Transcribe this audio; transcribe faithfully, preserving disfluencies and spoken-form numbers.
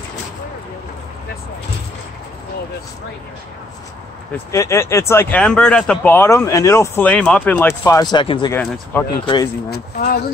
This way. Oh, this right here. It's, it, it, it's like embered at the bottom, and it'll flame up in like five seconds again. It's fucking crazy, man. Uh,